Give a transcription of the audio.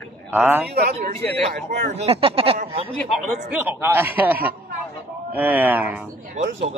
啊！自己打底儿，自己买串儿，他慢慢盘。不好的，指定好看。哎呀，我是手。